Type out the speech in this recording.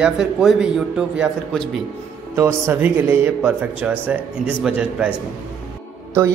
या फिर कोई भी यूट्यूब या फिर कुछ भी, तो सभी के लिए ये परफेक्ट चॉइस है in this budget price में। तो।